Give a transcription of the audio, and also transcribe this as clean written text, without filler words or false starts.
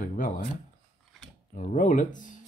Wel, hè? Een Rowlet.